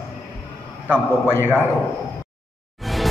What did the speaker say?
Tampoco ha llegado.